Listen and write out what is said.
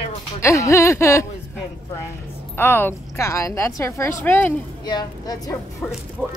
Never forgot. Always been friends. Oh, God. That's her first friend. Yeah, that's her first boyfriend.